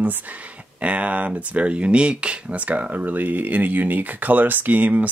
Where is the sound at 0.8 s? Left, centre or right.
Right.